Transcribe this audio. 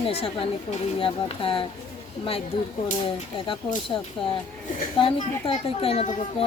নেশা পানি করি, ইয়াবা খায়, মারধর করে, টাকা পয়সা চায়। তা আমি কোথায় থেকে এনে দেবো?